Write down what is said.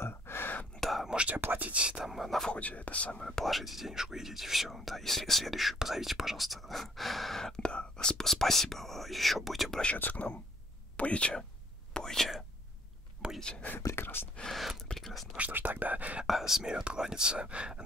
Да, можете оплатить там на входе это самое, положите денежку, идите, все, да, и следующую позовите, пожалуйста. Да, спасибо, еще будете обращаться к нам. Будете? Будете? Будете? Прекрасно. Прекрасно. Ну что ж, тогда смею откланяться.